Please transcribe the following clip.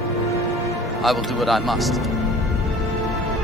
I will do what I must.